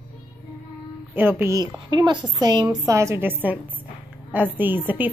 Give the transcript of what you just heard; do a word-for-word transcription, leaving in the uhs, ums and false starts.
It'll be pretty much the same size or distance as the Zippy.